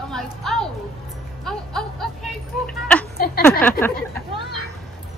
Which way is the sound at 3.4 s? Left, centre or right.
Centre.